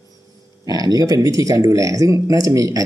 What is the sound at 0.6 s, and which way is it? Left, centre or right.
Speech, right.